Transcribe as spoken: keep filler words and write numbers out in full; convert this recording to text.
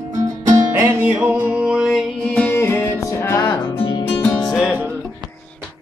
And the only time he's ever.